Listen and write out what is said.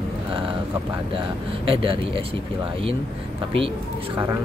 Kepada dari SCP lain, tapi sekarang.